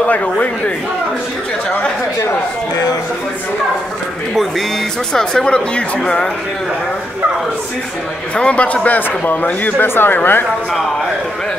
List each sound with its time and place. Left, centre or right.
0.1 s a man's voice: left
5.1 s speech: centre
8.4 s a man's voice: left
8.8 s speech: left